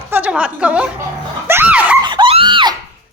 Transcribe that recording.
তো ভাত খাবো।